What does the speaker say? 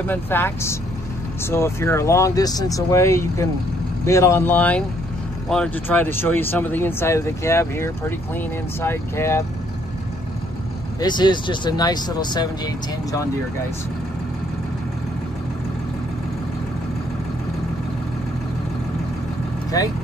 And fax. So if you're a long distance away, you can bid online. Wanted to try to show you some of the inside of the cab here. Pretty clean inside cab. This is just a nice little 7810 John Deere, guys. Okay.